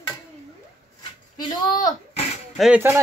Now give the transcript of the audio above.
पिलू. ए चला.